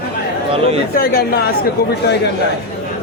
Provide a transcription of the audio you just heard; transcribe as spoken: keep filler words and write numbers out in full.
ভালোই। কবির টাইগার না, আজকে কবির টাইগার নাই।